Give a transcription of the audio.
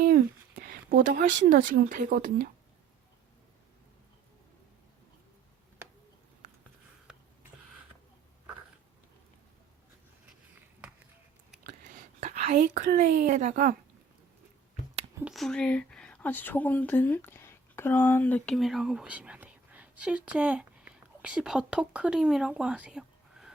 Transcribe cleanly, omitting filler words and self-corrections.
보다 훨씬 더 지금 되거든요. 그러니까 아이클레이에다가 물을 아주 조금 넣은 그런 느낌이라고 보시면 돼요. 실제 혹시 버터크림이라고 아세요?